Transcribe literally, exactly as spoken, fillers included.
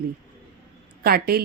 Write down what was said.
काटेली.